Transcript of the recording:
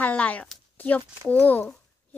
달라요. 귀엽고.